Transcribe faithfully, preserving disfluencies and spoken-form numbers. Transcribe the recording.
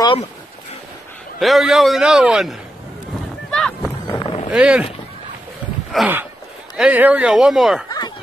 Here we go with another one. And, uh, hey, here we go, one more.